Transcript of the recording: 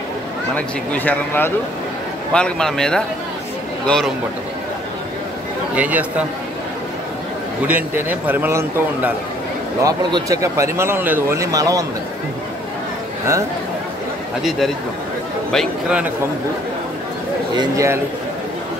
మనకి సిగ్గు శరం రాదు, వాళ్ళకి మన మీద గౌరవం పుట్టదు. ఏం చేస్తాం? గుడి అంటేనే పరిమళంతో ఉండాలి. లోపలికి వచ్చాక పరిమళం లేదు, ఓన్లీ మలం ఉంది. అది దరిద్రం, భయంకరమైన కంపు. ఏం చేయాలి?